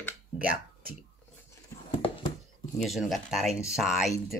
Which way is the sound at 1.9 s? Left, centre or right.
Left.